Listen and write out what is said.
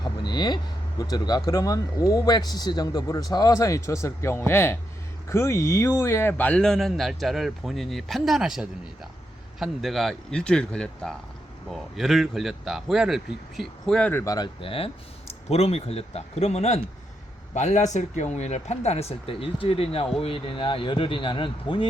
화분이 물자루가 그러면 500cc 정도 물을 서서히 줬을 경우에 그 이후에 말르는 날짜를 본인이 판단하셔야 됩니다. 한 내가 일주일 걸렸다, 뭐 열흘 걸렸다, 호야를 말할 때 보름이 걸렸다. 그러면은 말랐을 경우에를 판단했을 때 일주일이냐 5일이냐 열흘이냐는 본인.